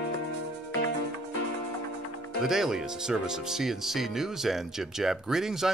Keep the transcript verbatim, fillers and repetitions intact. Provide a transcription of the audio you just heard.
The Daily is a service of C N C News and Jib Jab Greetings. I'm